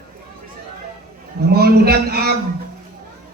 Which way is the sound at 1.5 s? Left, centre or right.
Right.